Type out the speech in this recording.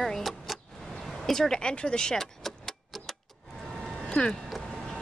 These are to enter the ship.